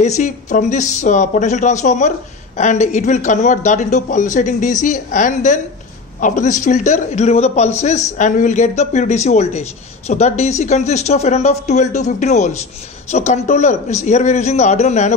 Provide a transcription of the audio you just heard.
AC from this potential transformer, and it will convert that into pulsating DC, and then after this filter it will remove the pulses and we will get the pure DC voltage. So that DC consists of around of 12 to 15 volts. So controller is here we are using the Arduino Nano.